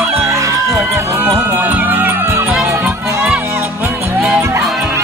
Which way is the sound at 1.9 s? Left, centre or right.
Right.